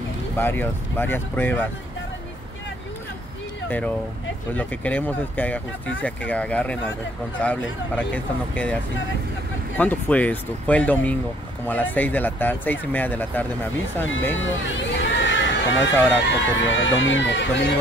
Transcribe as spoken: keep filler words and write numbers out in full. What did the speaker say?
Varios, varias pruebas, pero pues lo que queremos es que haya justicia, que agarren al responsable para que esto no quede así. ¿Cuándo fue esto? Fue el domingo, como a las seis de la tarde, seis y media de la tarde me avisan, vengo, como a esa hora ocurrió, el domingo, domingo.